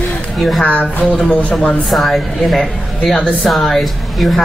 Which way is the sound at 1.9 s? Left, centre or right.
Centre.